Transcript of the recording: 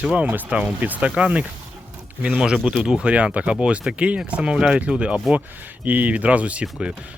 Ми ставимо підстаканник. Він може бути у двох варіантах: або ось такий, як замовляють люди, або і відразу сіткою.